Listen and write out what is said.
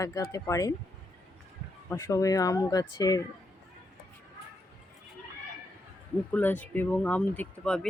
লাগাতে পারেন। অসময়ে আম গাছের মুকুল আসবে এবং আম দেখতে পাবেন।